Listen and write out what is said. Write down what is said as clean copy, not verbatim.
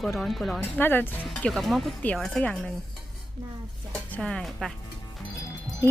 กลัวร้อนกลัวร้อน น่าจะเกี่ยวกับหม้อก๋วยเตี๋ยวอะไรสักอย่างหนึ่ง น่าจะ ใช่ไป